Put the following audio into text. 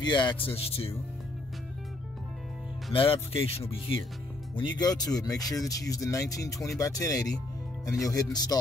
You access to, and that application will be here. When you go to it, make sure that you use the 1920 by 1080, and then you'll hit install.